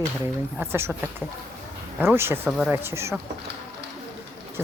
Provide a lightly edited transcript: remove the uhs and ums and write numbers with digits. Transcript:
Гривень. А це що таке? Гроші собирати чи що? Чи